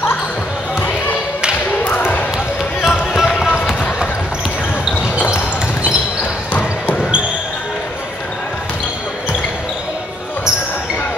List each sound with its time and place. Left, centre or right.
1.9 s basketball bounce: left
2.8 s basketball bounce: centre